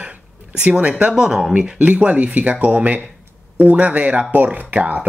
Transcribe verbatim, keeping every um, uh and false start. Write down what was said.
Simonetta Bonomi li qualifica come una vera porcata.